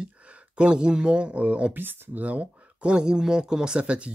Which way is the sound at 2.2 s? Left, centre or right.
Right.